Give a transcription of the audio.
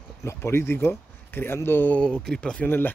Los políticos creando crispación en las